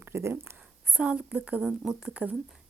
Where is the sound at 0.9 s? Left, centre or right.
Right.